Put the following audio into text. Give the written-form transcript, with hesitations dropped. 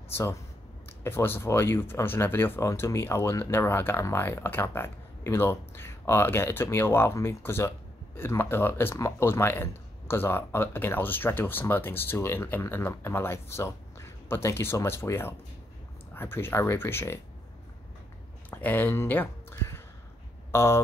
So if it wasn't for you answering that video to me, I would never have gotten my account back. Even though, again, it took me a while for me because it was my end. Because again, I was distracted with some other things too in my life. So, but thank you so much for your help. I really appreciate it. And yeah.